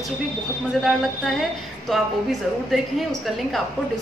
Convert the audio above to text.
भी बहुत मज़ेदार लगता है, तो आप वो भी ज़रूर देखें, उसका लिंक आपको।